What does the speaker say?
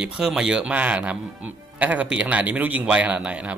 เพิ่มมาเยอะมากนะครับ attack speed ขนาดนี้ไม่รู้ยิงไวขนาดไหนนะครับ